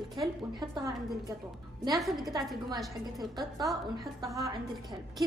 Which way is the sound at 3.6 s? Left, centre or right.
Centre.